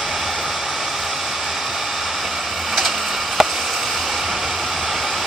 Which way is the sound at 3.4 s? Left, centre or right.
Centre.